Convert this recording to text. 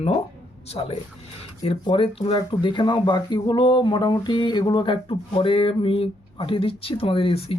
সালে। এরপরে তোমরা একটু দেখে নাও বাকিগুলো, মোটামুটি এগুলোকে একটু পরে আমি পাঠিয়ে দিচ্ছি তোমাদের এসি।